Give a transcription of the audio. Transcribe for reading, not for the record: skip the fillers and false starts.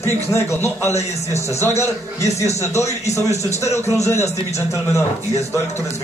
Pięknego, no ale jest jeszcze Żagar, jest jeszcze Doyle i są jeszcze cztery okrążenia z tymi dżentelmenami. Jest Doyle, który